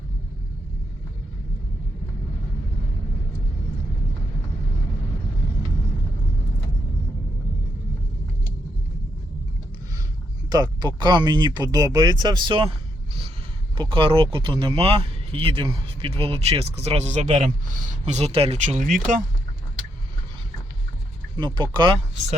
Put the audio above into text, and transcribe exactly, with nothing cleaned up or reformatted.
Так, поки мені подобається все. Поки року то нема. Їдемо в Підволочиськ, зразу заберемо з готелю чоловіка. Ну, поки все.